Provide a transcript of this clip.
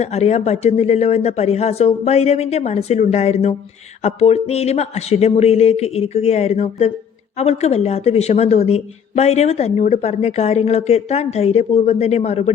അറിയാൻ പറ്റുന്നില്ലല്ലോ എന്ന പരിഹാസവും ഭൈരവിന്റെ മനസ്സിലുണ്ടായിരുന്നു. അപ്പോൾ നീലിമ അശ്വിന്റെ മുറിയിലേക്ക് ഇരിക്കുകയായിരുന്നു. അവൾക്ക് വല്ലാത്ത വിഷമം തോന്നി. ഭൈരവ് തന്നോട് പറഞ്ഞ കാര്യങ്ങളൊക്കെ താൻ ധൈര്യപൂർവ്വം തന്നെ മറുപടി.